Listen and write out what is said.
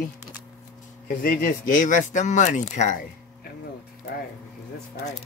Because they just gave us the money card. I'm going with fire because that's fire.